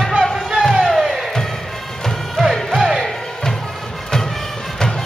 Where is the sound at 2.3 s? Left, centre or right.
Centre.